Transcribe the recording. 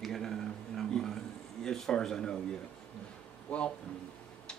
You gotta, you know, As far as I know, yeah. Well, I mean,